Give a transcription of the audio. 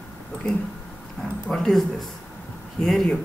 Okay, and what is this? Here you